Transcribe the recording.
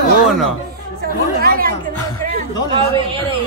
Uno. Son iguales, aunque no lo crean. A ver.